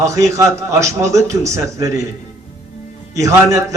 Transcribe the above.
Hakikat aşmalı tüm setleri. İhanetle.